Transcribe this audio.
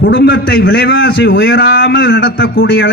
குடும்பத்தை விலைவாசி உயராமல் நடத்தக்கூடிய.